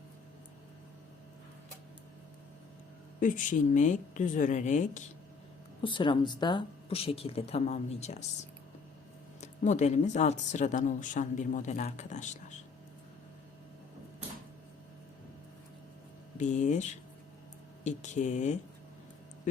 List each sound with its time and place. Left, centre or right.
3.2 s speech: left
5.8 s speech: centre
9.4 s speech: left
16.4 s speech: left